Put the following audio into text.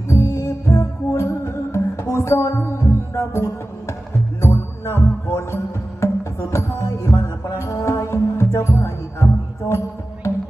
มีพระคุณ กุศล บุญ หนุนนำผล สุดท้ายบั้นปลายจะไม่อับจน